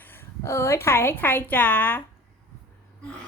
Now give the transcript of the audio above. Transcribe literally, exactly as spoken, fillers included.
เอ้ยถ่ายให้ใครจ๋า